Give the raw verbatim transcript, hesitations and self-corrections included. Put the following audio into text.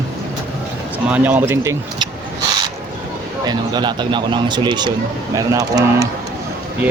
Samahan niyo ako, mga butingting. Ayan, maglalatag na ako ng insulation. Meron na akong.